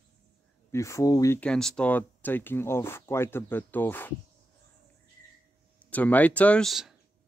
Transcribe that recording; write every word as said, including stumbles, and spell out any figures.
before we can start taking off quite a bit of tomatoes.